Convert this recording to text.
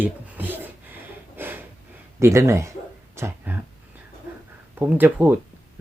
ดีดแล้วเหนื่อยใช่นะฮะ ผมจะพูด